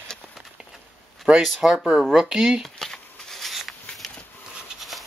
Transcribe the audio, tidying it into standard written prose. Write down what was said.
Bryce Harper rookie.